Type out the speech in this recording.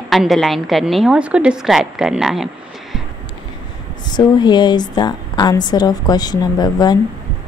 Underline करने हैं और इसको डिस्क्राइब करना है। So here is the answer of question number 1.